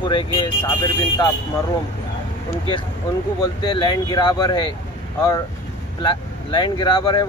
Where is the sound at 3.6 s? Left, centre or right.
Centre.